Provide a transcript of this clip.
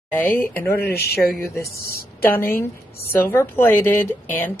In order to show you this stunning silver-plated antique.